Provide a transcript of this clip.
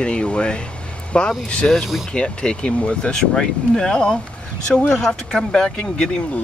Anyway, Bobby says we can't take him with us right now, so we'll have to come back and get him